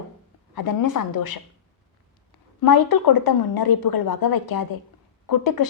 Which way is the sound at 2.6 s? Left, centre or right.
Left.